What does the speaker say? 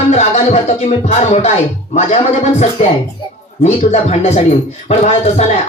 रागाने भरतो की मी फार मोठा आहे, माझ्यामध्ये पण सत्य आहे, मी तुझा भांडण्यासाठी येईन. पण भांडत तसा नाही.